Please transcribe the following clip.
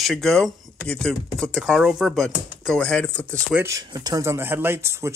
Should go. You have to flip the car over, but go ahead, flip the switch. It turns on the headlights, which